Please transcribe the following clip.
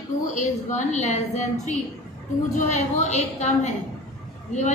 2 is 1 less than 3। 2 जो है वो एक कम है। ये।